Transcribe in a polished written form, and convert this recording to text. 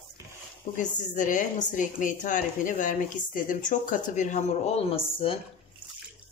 Bugün sizlere mısır ekmeği tarifini vermek istedim. Çok katı bir hamur olmasın.